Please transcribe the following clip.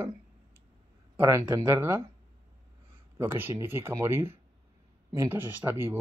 Para entenderla, lo que significa morir mientras está vivo.